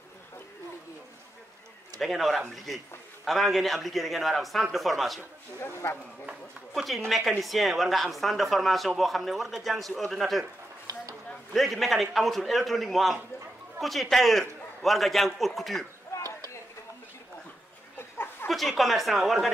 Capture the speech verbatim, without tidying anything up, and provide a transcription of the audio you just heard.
Da ngeen a war a am liggéey. Avant ngeen di am liggéey, da ngeen war a am centre de formation. Ku ci mécanicien war nga am centre de formation boo xam ne war nga jàng sur ordinateur. Léegi mécanique amatul, électronique moo am. Ku ci tailleur war nga jàng haute couture. Ku ci commerçant war nga.